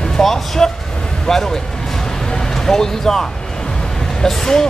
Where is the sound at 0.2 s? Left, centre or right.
Centre.